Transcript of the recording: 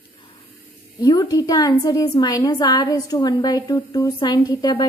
U theta answer is minus r raised to 1 by 2 2 sin theta by.